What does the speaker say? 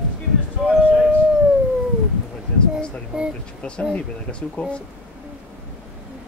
Give us time sheets. Takhle s starýma pryč. Ta se nehýbe, tak asi kousek.